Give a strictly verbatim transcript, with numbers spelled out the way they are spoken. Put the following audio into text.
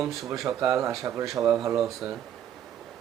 শুভ সকাল, আশা করি সবাই ভালো আছেন।